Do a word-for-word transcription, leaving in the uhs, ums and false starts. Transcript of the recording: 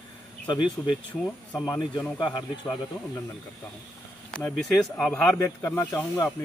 सभी शुभेच्छुओं, सम्मानित जनों का हार्दिक स्वागत और अभिनंदन करता हूं। मैं विशेष आभार व्यक्त करना चाहूँगा अपनी।